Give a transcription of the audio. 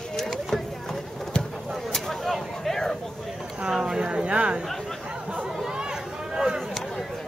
Oh, yeah.